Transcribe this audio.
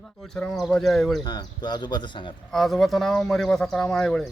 तुळशीराम आबाजी आयवळे. हां, तो आजोबाचं सांगा. आजोबाचं नाव मरीबा सखाराम आयवळे.